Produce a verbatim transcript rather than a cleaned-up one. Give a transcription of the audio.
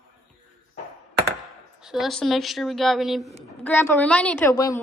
So that's the mixture we got. We need, Grandpa, we might need to put way more.